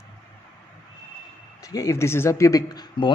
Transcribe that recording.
ठीक है, if this is a pubic bone.